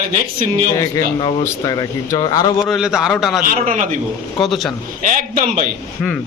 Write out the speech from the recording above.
দেখছেন নি অবস্থা? দেখেন অবস্থাটা কি, আরো বড় হলে তো আরো টানা দিব। আরো টানা দিব। কত চান? একদম ভাই।